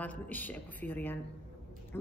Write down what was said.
Maanta isha ay ku fiiriyaan.